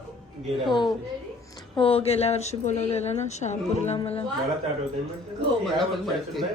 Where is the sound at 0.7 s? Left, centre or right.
Centre.